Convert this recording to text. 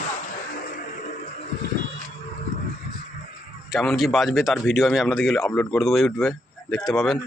কেমন কি বাজবে তার ভিডিও আমি আপনাদেরকে আপলোড করে দেবো ইউটিউবে, দেখতে পাবেন।